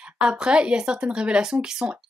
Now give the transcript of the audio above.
Après, il y a certaines révélations qui sont